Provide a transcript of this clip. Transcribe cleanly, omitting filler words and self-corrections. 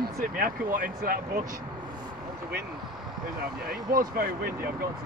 Tipped me Aquawatt into that bush. That was a wind. It was very windy, I've got to